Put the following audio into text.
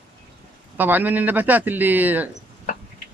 طبعا من النباتات اللي.